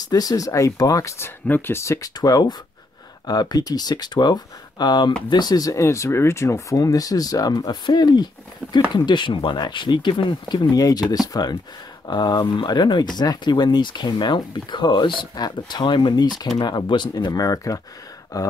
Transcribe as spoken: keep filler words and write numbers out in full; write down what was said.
This is a boxed Nokia six twelve, uh, P T six twelve. Um, this is in its original form. This is um, a fairly good condition one, actually, given, given the age of this phone. Um, I don't know exactly when these came out, because at the time when these came out, I wasn't in America.